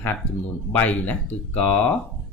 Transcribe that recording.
ហាត់ចំនួន3ណាគឺក។